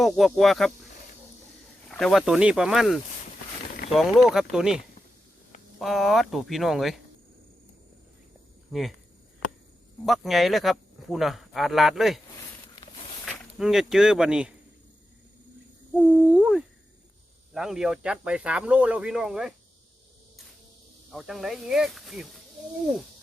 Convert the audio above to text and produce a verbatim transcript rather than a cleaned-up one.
กว่าๆครับ แต่ว่าตัวนี้ประมาณ สองโลครับตัวนี้ ป๊อดตัวพี่น้องเลย นี่ บักใหญ่เลยครับพูนะอาดลาดเลย มึงจะเจอบัดนี้ อู้ย หลังเดียวจัดไปสามโลแล้วพี่น้องเลย เอาจังไหนอีกพี่อู้